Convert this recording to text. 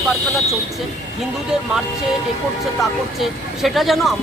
কারখানা চলছে, হিন্দুদের মারছে, এ করছে, তা করছে, সেটা যেন।